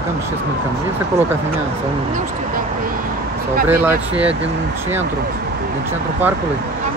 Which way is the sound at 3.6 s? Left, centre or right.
Centre.